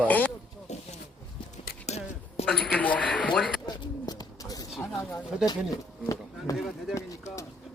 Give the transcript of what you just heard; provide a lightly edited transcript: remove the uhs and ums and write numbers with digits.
어저께 뭐 머리 서 대표님. 내가 대장이니까.